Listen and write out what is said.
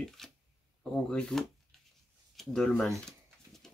Rongrigou, Dolman.